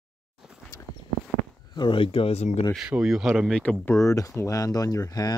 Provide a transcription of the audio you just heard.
Alright guys, I'm gonna show you how to make a bird land on your hand.